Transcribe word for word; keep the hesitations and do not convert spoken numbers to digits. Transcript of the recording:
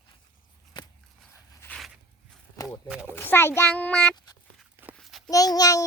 โคตรแล้ว ใส่ยางมัดใหญ่ๆ.